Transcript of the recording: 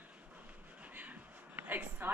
Exciting.